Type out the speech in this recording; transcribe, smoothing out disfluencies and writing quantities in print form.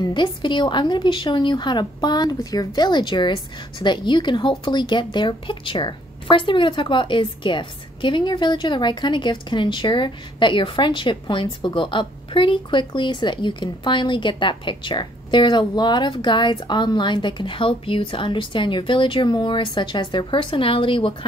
In this video, I'm going to be showing you how to bond with your villagers so that you can hopefully get their picture. First thing we're going to talk about is gifts. Giving your villager the right kind of gift can ensure that your friendship points will go up pretty quickly so that you can finally get that picture. There's a lot of guides online that can help you to understand your villager more, such as their personality, what kind